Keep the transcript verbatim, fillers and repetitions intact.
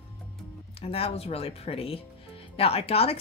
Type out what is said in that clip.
And that was really pretty. Now I got